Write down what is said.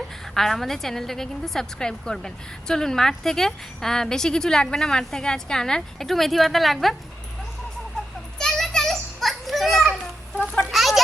আর আমাদের চ্যানেলটাকে কিন্তু সাবস্ক্রাইব করবেন। চলুন মাঠ থেকে বেশি কিছু লাগবে না, মাঠ থেকে আজকে আনার একটু মেথি পাতা লাগবে।